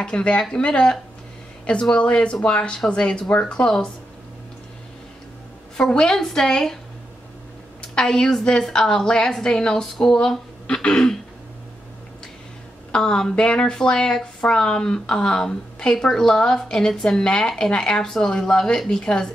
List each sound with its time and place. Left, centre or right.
0.0 s speech: centre
5.8 s speech: centre
7.9 s speech: centre
12.9 s speech: centre